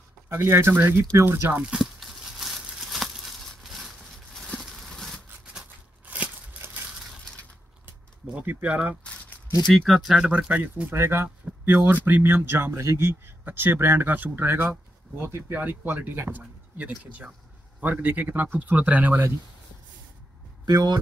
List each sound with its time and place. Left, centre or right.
0.3 s speech: right
1.5 s speech: centre
1.8 s crumpling: centre
2.8 s a sound: centre
6.0 s a sound: centre
6.6 s crushing: right
8.4 s speech: right
9.7 s speech: centre
9.9 s speech: centre
10.5 s speech: right
13.4 s speech: right
14.7 s speech: right
15.5 s speech: right
20.6 s speech: right